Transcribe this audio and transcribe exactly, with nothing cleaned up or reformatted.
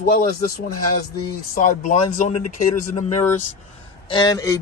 Well as this one has the side blind zone indicators in the mirrors and a